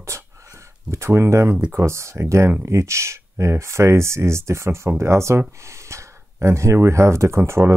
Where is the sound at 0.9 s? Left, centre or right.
Right.